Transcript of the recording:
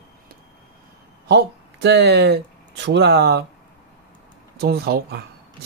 好，这除了中字头啊。